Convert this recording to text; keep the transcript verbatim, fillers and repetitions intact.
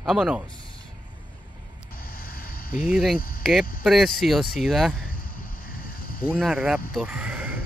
Vámonos. Miren qué preciosidad. Una Raptor.